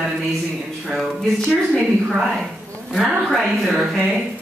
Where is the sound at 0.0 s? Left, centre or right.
Centre.